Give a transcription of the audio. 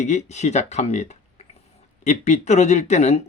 시작합니다. 잎이 떨어질 때는